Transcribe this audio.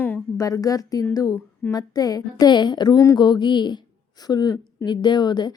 Burger ತಿಂದು ಮತ್ತೆ ಮತ್ತೆ ರೂಮ್ಗೆ ಹೋಗಿ ಫುಲ್ ನಿದ್ದೆ ಹೋದೆ.